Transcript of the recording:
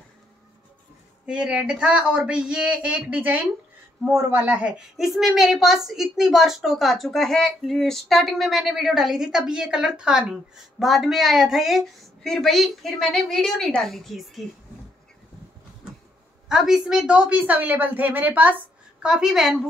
ये रेड था और भाई ये एक डिजाइन मोर वाला है। इसमें मेरे पास इतनी बार स्टॉक आ चुका है। स्टार्टिंग में मैंने वीडियो डाली थी तब ये कलर था नहीं, बाद में आया था ये, फिर भाई फिर मैंने वीडियो नहीं डाली थी इसकी। अब इसमें 2 पीस अवेलेबल थे मेरे पास, काफी बहन।